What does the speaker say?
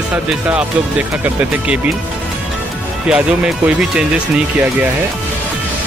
साथ जैसा आप लोग देखा करते थे केबिन, पियाजो में कोई भी चेंजेस नहीं किया गया है।